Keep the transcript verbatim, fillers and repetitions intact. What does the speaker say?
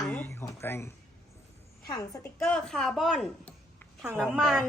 ของแต่ง ถังสติกเกอร์คาร์บอน ถังน้ำมัน